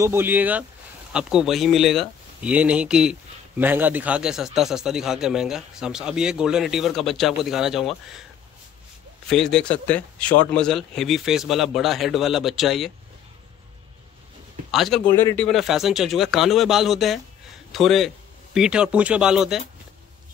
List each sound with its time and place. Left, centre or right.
0.0 s speech: centre
9.3 s speech: centre
14.7 s speech: centre